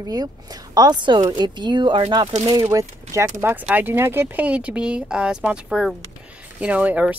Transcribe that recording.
Review. Also, if you are not familiar with Jack in the Box, I do not get paid to be a sponsor for, you know, or